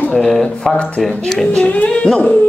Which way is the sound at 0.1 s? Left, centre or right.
Centre.